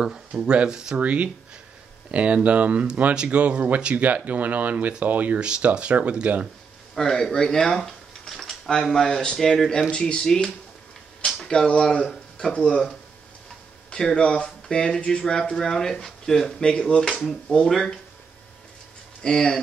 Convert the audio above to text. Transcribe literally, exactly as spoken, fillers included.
Rev three. And um, why don't you go over what you got going on with all your stuff? Start with the gun. Alright, right now I have my uh, standard M T C. Got a lot of, a couple of teared off bandages wrapped around it to make it look older. And